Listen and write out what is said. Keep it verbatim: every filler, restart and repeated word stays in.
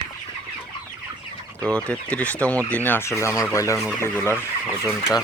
তো তেত্রিশতম দিনে আসলে আমার ব্রয়লার মুরগিগুলার ওজনটা।